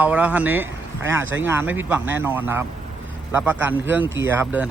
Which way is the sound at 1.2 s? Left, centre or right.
Right.